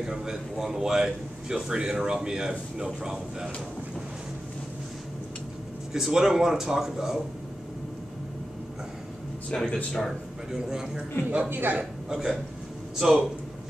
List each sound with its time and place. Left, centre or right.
0.0 s a man's voice: centre
5.9 s a man's voice: centre
9.5 s speech: centre
10.5 s a man's voice: centre
11.2 s speech: right
12.1 s a man's voice: centre